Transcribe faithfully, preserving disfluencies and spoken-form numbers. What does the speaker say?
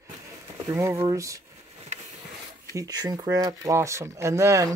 Removers, heat shrink wrap, awesome. And then